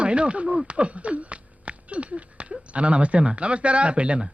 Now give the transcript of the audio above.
అన్నా నమస్తే అన్న. నమస్తే. నా పెళ్ళన్నా.